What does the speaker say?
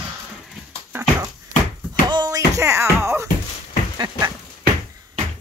Holy cow.